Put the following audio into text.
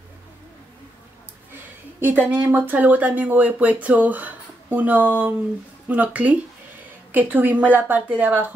Y también hemos estado, luego también os he puesto unos clips que estuvimos en la parte de abajo.